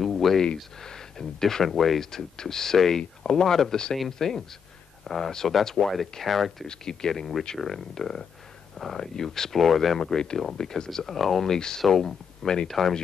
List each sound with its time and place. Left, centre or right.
0.0 s a sound: centre
0.7 s speech: centre
2.0 s speech: centre
6.7 s speech: centre